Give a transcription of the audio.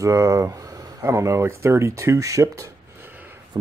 I don't know, like 32 shipped from